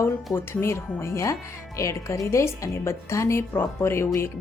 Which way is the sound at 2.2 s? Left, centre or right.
Left.